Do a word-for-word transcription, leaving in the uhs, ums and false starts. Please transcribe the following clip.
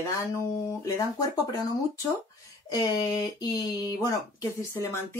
Dan un, le dan cuerpo, pero no mucho. Eh, y bueno, quiero decir, se le mantiene.